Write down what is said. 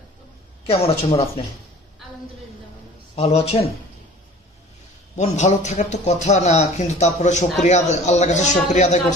কেমন আছেন বোন আপনি? আলহামদুলিল্লাহ ভালো আছি। ভালো আছেন বোন? ভালো থাকার তো কথা না, কিন্তু তারপরে শুকরিয়া, আল্লাহর কাছে শুকরিয়া আদায়।